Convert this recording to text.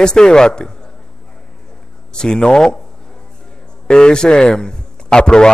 Este debate, si no es aprobado,